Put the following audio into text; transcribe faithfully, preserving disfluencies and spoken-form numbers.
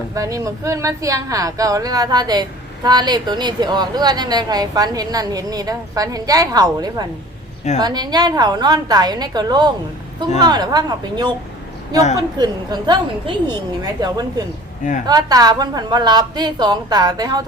บัดนี้เมื่อคืนมาเสียงหาเก่าเลยว่าถ้าจะถ้าเลขตัวนี้สิออกหรือว่าจังใดใครฝันเห็นนั่นเห็นนี่เด้อฝันเห็นยายเฒ่าเลยฝัน เออ ฝันเห็นยายเฒ่านอนตายอยู่ในกระโหลงซุ่มเฮาน่ะพาเขาไปยก ยกเพิ่นขึ้นข้างเทิงมันคือหิ่งนี่แหมเดี๋ยวเพิ่นขึ้น เออ แต่ว่าตาเพิ่นผันบ่หลับที่สองตาแต่เฮา